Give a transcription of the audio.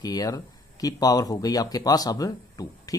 की पावर हो गई आपके पास अब 2, ठीक।